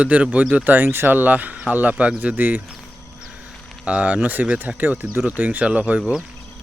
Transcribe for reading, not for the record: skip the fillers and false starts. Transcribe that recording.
ওদের বৈধতা ইনশাআল্লাহ আল্লাহ পাক যদি নসিবে থাকে অতি দ্রুত ইনশাআল্লাহ হইব।